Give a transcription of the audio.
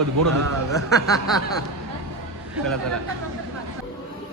Bore. चला चला.